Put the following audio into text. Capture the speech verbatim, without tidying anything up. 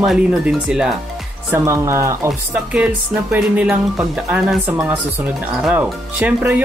Tumalino din sila sa mga obstacles na pwede nilang pagdaanan sa mga susunod na araw. Siyempre,